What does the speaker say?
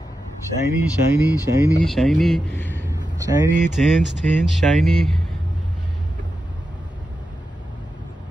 Shiny, shiny, shiny, shiny, shiny, tins, tins, shiny.